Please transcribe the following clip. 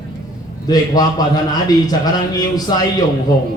ด้วยความปรารถนาดีจากคณะงิ้วไซยงหง